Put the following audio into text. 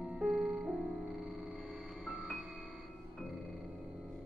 (no speech)